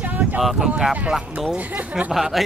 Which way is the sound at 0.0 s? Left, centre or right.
Right.